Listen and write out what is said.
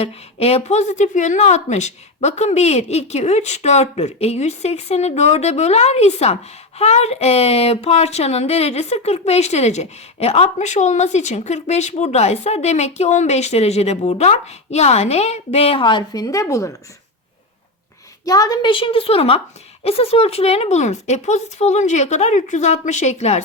Pozitif yönüne 60. Bakın 1, 2, 3, 4'tür. 180'i 4'e böler isem her parçanın derecesi 45 derece. 60 olması için 45 buradaysa demek ki 15 derecede buradan, yani B harfinde bulunur. Geldim 5. soruma. Esas ölçülerini bulunuz. Pozitif oluncaya kadar 360 eklersin.